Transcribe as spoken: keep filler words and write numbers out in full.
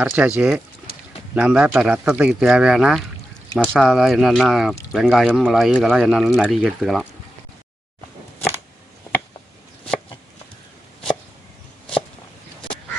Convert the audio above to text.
அரைச்சாச்சு. நம்ம இப்போ ரத்தத்துக்கு தேவையான மசாலா என்னென்ன, வெங்காயம், மிளகாய் இதெல்லாம் என்னென்னு நறுக்கி எடுத்துக்கலாம்.